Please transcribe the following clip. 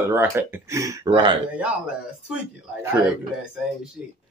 Right. Like, man, y'all ass tweaking. Like, I ain't do that same shit.